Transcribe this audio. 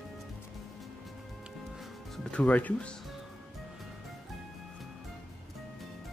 So the two Raichus.